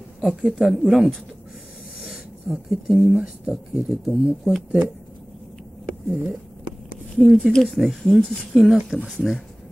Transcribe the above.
開けた、裏もちょっと開けてみましたけれども、こうやって、ヒンジですね。ヒンジ式になってますね。